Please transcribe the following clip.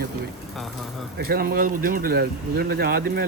പോയി. പക്ഷേ നമുക്കത് ബുദ്ധിമുട്ടില്ലായിരുന്നു. ബുദ്ധിമുട്ടെന്ന് വെച്ചാൽ ആദ്യമേ.